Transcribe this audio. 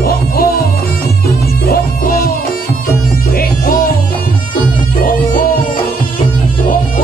Oh oh. Oh oh. Eh oh. Oh oh. Oh.